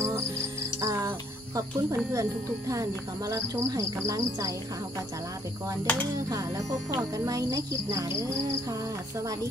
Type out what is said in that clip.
ขอบคุณเพื่อนๆทุกๆท่านที่เข้ามารับชมให้กำลังใจค่ะ เฮาก็จะลาไปก่อนเด้อค่ะ แล้วพบพ้อกันใหม่ในคลิปหน้าเด้อค่ะ สวัสดี